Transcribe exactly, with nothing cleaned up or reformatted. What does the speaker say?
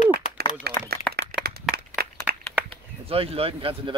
Großartig. Mit solchen Leuten kannst du eine